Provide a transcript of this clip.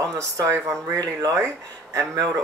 On the stove on really low and melt it.